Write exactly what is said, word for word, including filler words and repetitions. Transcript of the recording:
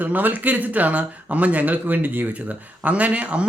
തൃണവൽക്കരിച്ചിട്ടാണ് അമ്മ ഞങ്ങൾക്ക് വേണ്ടി ജീവിച്ചത്. അങ്ങനെ അമ്മ.